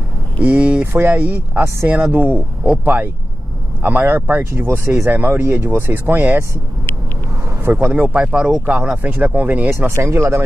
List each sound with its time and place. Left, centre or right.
0.4 s speech: centre
0.9 s speech: right
7.6 s speech: right; by 8.6 s centre
8.6 s speech: right
9.7 s speech: right